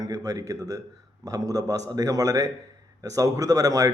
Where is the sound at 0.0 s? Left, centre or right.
Right.